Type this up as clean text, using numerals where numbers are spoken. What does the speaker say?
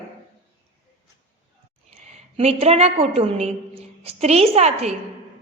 મિત્રના કુટુંબની સ્ત્રી સાથે.